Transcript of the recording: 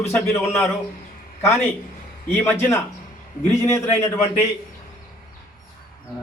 సభ్యులు ఉన్నారు. కానీ ఈ మధ్యన గిరిజనేతరైనటువంటి